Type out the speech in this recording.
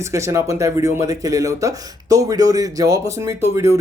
Discussion आपण त्या व्हिडिओमध्ये केलेलं होतं. तो व्हिडिओ जेव्हापासून मी तो व्हिडिओ